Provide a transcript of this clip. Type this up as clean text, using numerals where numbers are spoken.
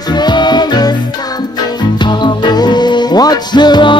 Watch the